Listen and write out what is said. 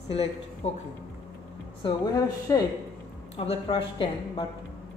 Select OK. So we have a shape of the trash can, but